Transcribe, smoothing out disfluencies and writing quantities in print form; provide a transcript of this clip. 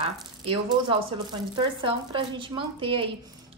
Eu vou usar o celofane de torção pra gente manter aí